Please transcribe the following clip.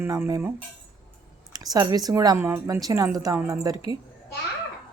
ఉన్నాం మేము. సర్వీస్ కూడా మంచిగానే అందుతూ ఉంది అందరికీ.